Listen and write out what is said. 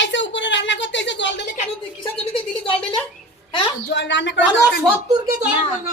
এসে উপরে রান্না করতে এসে জল দিলে কেন? কিসের জন্য দিলি জল দিলে? হ্যাঁ, জল রান্না করার দরকার নেই। সত্তরকে জল।